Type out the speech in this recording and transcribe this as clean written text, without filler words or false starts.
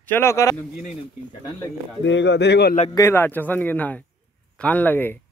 चलो करो। नमकीन ही नमकीन चटन लगी। देखो देखो लग गए राक्षसन के ना खान लगे।